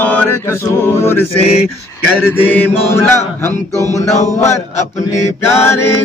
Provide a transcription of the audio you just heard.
और कसूर से। कर दे मौला हमको मुनव्वर अपने प्यारे।